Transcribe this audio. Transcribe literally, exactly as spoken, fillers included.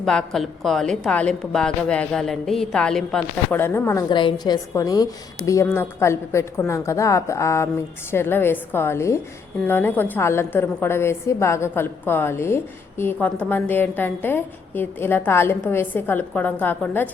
బాగా కలుపుకోవాలి. తాలింపు బాగా వేగాలండి. ఈ తాలింపు అంతా కూడాను మనం గ్రైండ్ చేసుకొని బియ్యం నొక్క కలిపి పెట్టుకున్నాం కదా, ఆ మిక్చర్లో వేసుకోవాలి. ఇందులోనే కొంచెం అల్లం తురుము కూడా వేసి బాగా కలుపుకోవాలి. ఈ కొంతమంది ఏంటంటే ఇలా తాలింపు వేసి కలుపుకోవడం కాకుండా.